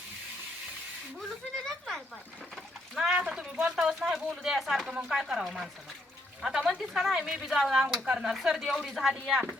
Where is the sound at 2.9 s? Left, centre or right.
Centre.